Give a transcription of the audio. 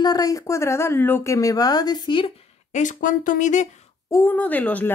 La raíz cuadrada lo que me va a decir es cuánto mide uno de los lados.